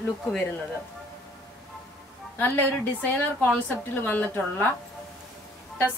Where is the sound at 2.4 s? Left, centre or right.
Left.